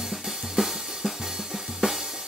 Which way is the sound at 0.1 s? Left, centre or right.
Centre.